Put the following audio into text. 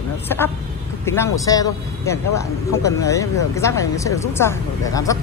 Set up tính năng của xe thôi. Thì các bạn không cần ấy, cái giắc này nó sẽ được rút ra để làm giắc.